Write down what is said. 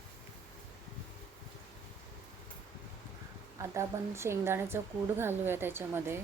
आता आपण शेंगदाण्याचं कूट घालूया त्याच्यामध्ये.